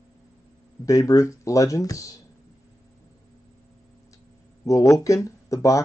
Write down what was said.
Babe Ruth Legends. Golovkin, the